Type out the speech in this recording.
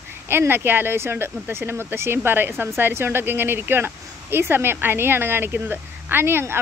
എന്നൊക്കെ ആലോചിച്ചുകൊണ്ട് മുത്തശ്ശനും മുത്തശ്ശിയും സംസാരിച്ചുകൊണ്ടൊക്കെ ഇങ്ങനെ ഇരിക്കുകയാണ്. ഈ സമയം അനിയാണ് കാണിക്കുന്നത്. അനി.